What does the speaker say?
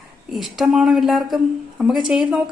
ഇഷ്ടമാണോ എല്ലാവർക്കും? നമുക്ക് ചെയ്ത് നോക്കാം.